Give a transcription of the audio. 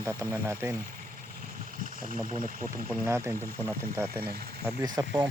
Tatamnan natin. Pag nabunot po itong puno natin, doon po natin tatanim. Mabilis na po ang